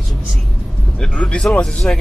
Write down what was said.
Mitsubishi. Ya, dulu diesel masih susah ya.